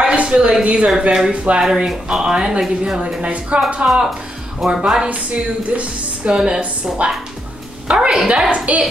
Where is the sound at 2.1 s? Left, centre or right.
Centre.